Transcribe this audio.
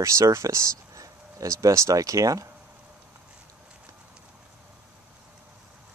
Surface as best I can.